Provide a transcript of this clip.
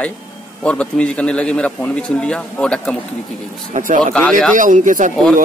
आए और बदतमीजी करने लगे, मेरा फोन भी छीन लिया और धक्का मुक्की भी की गई मुझसे। अच्छा, और कहा गया उनके साथ और।